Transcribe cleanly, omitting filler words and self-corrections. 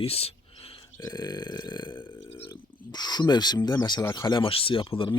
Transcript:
Şu mevsimde mesela kalem aşısı yapılır mı?